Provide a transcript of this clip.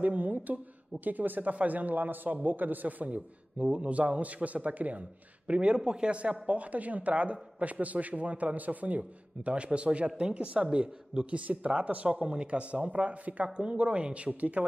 Muito o que que você está fazendo lá na sua boca do seu funil, nos anúncios que você está criando. Primeiro porque essa é a porta de entrada para as pessoas que vão entrar no seu funil. Então as pessoas já têm que saber do que se trata a sua comunicação para ficar congruente o que que ela